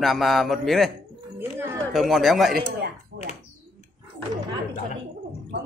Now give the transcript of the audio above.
Làm một miếng này. Thơm ngon béo ngậy đi.